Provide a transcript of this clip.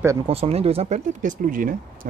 Não consome nem 2 amperes, tem que explodir, né?